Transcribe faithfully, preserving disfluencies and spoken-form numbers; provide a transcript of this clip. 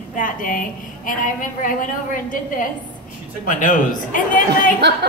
That day. And I remember I went over and did this. She took my nose. And then like.